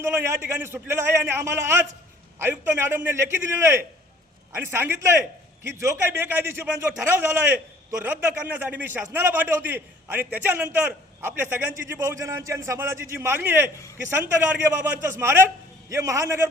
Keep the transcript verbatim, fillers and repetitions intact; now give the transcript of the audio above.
आंदोलन या ठिकाणी सुटलेलं आहे आणि आम्हाला आज आयुक्त मॅडमने लेखी दिलेलं आहे आणि सांगितलंय की जो काही बेकायदेशीरपणे जो ठराव झाला आहे तो रद्द करण्यासाठी मी शासनाला पाठवते आणि त्याच्यानंतर आपल्या सगळ्यांची जी बहुजनांची आणि समाजाची जी मागणी आहे की संत गाडगे बाबांचं स्मारक हे महानगर.